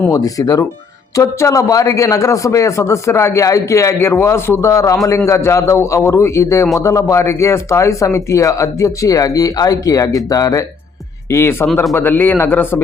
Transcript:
ಅನುಮೋದಿಸಿದರು. ಚೊಚ್ಚಲ ಬಾರಿಗೆ ನಗರಸಭೆಯ ಸದಸ್ಯರಾಗಿ ಆಯ್ಕೆಯಾಗಿರುವ ಸುಧಾ ರಾಮಲಿಂಗ ಜಾಧವ್ ಅವರು ಇದೇ ಮೊದಲ ಬಾರಿಗೆ ಸ್ಥಾಯಿ ಸಮಿತಿಯ ಅಧ್ಯಕ್ಷೆಯಾಗಿ ಆಯ್ಕೆಯಾಗಿದ್ದಾರೆ. ಈ ಸಂದರ್ಭದಲ್ಲಿ ನಗರಸಭೆ.